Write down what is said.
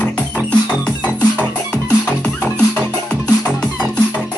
(no speech)